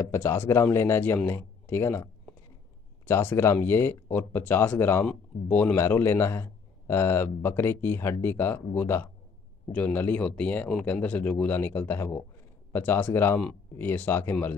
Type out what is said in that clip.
50 ग्राम लेना है जी हमने, ठीक है ना। 50 ग्राम ये और 50 ग्राम बोन मैरो लेना है, बकरे की हड्डी का गूदा, जो नली होती है उनके अंदर से जो गूदा निकलता है वो 50 ग्राम ये साख।